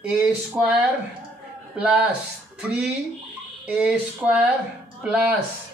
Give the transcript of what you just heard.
A square plus 3a square plus।